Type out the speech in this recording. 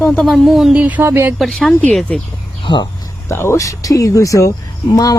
তখন তোমার মন দিল সবই একবার শান্তি হয়ে যাইব। হ্যাঁ, তা অবশ্য ঠিকই কইছো মা।